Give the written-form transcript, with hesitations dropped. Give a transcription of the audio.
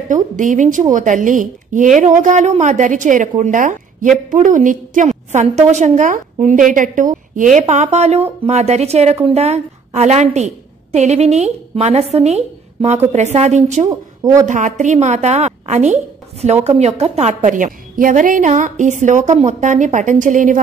దీవించు ఓ తల్లి. ఏ రోగాలు మా దరి చేరకుండా ఎప్పుడూ నిత్యం సంతోషంగా ఉండేటట్టు, ఏ పాపాలు మా దరి చేరకుండా అలాంటి తెలివిని మనస్సుని మాకు ప్రసాదించు ఓ ధాత్రీమాత అని శ్లోకం యొక్క తాత్పర్యం. ఎవరైనా ఈ శ్లోకం మొత్తాన్ని పఠించలేని.